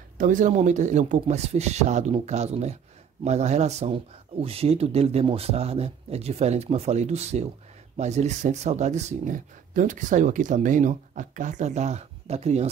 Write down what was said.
Talvez ele é um momento, ele é um pouco mais fechado no caso, né? Mas na relação, o jeito dele demonstrar, né, é diferente, como eu falei, do seu. Mas ele sente saudade sim, né? Tanto que saiu aqui também, não, a carta da criança.